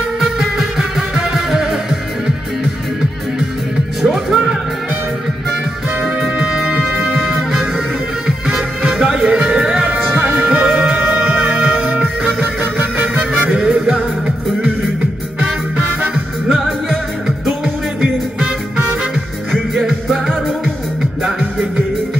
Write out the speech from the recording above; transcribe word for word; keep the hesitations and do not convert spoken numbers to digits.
좋다. 나의 애창곡 내가 부른 나의 노래들 그게 바로 나의.